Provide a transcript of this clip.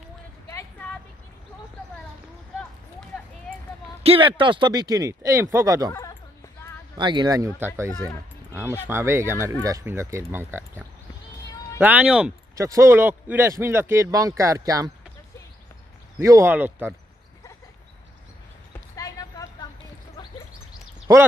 Újra csak egy szál bikinit hoztam el az útra, újra érzem a Ki vette azt a bikinit? Én fogadom. Megint lenyúlták a izémet. Á, most már vége, mert üres mind a két bankkártyám. Lányom, csak szólok, üres mind a két bankkártyám. Jó hallottad. Tegnap kaptam pénzt. Hol a